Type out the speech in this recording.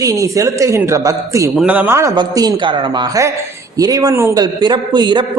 நீ செலுத்துகின்ற பக்தி, உன்னதமான பக்தியின் காரணமாக இறைவன் உங்கள் பிறப்பு இறப்பு.